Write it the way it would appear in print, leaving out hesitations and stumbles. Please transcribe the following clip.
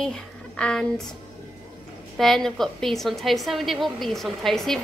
And Ben have got beans on toast. Simon didn't want beans on toast. He